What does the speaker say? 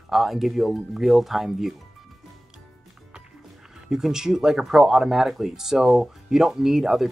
and give you a real-time view. You can shoot like a pro automatically, so you don't need other